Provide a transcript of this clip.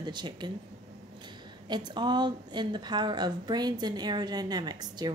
The chicken. It's all in the power of brains and aerodynamics, dear.